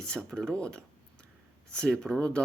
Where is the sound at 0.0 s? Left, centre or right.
Centre.